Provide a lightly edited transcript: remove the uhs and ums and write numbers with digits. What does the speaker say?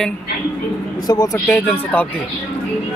इसे बोल सकते हैं जनशताब्दी।